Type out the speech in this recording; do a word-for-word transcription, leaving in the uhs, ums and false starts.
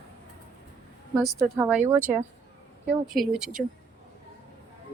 મસ્ત થવા આવ્યો છે. કેવું ખીલું છે જો.